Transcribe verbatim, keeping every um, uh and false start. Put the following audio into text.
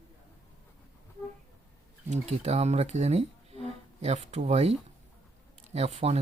তা আমরা কি জানি F two by F one.